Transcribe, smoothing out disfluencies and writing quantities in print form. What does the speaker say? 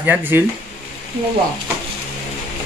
Niya, Disil? Ano ba?